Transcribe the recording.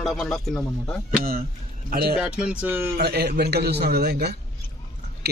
1.5 తిన్నాం అనమాట. బ్యాట్స్మెన్స్ వెనకాల చూస్తున్నాం కదా ఇంకా.